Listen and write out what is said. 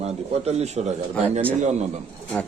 মাদি 4500 টাকা, আর ভাঙ্গা নিলে অন্য দাম।